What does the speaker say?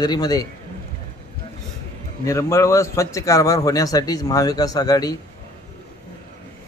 नगरीमध्ये निर्मळ व स्वच्छ कारभार होण्यासाठीच महाविकास आघाडी.